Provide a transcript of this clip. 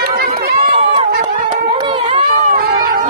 Dali, ah!